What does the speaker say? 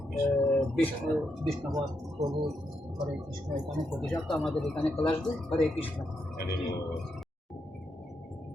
বিষ্ণুপদ প্রভু হরে কৃষ্ণ এখানে প্রতি সপ্তাহ আমাদের এখানে ক্লাস দেয়। হরে কৃষ্ণ। হরি বল।